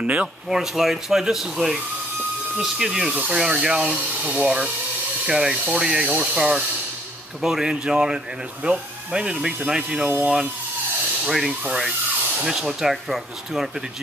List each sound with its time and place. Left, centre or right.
0.0 s speech: right
0.5 s speech: centre; by 4.5 s right
5.2 s speech: centre
10.0 s speech: right
11.2 s speech: centre